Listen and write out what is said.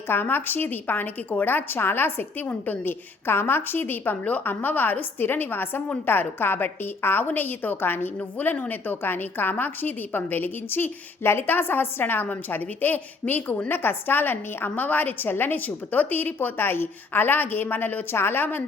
కామాక్షి దీపానికి కూడా చాలా శక్తి ఉంటుంది. కామాక్షి దీపంలో అమ్మవారు స్థిర నివాసం ఉంటారు. కాబట్టి ఆవు నెయ్యితో కానీ నువ్వుల నూనెతో కానీ కామాక్షి దీపం వెలిగించి లలితా సహస్రనామం చదివితే మీకు ఉన్న కష్టాలన్నీ అమ్మవారి చల్లని చూపుతో తీరిపోతాయి. అలాగే మనలో చాలామంది.